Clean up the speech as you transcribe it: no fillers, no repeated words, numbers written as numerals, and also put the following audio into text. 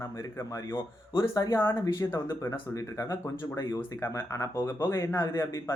இருக்கிற மாதிரியும் ஒரு சரியான விஷயத்த வந்து இப்போ என்ன சொல்லிட்டு இருக்காங்க, கொஞ்சம் கூட யோசிக்காம. ஆனா போக போக என்ன ஆகுது அப்படின்னு.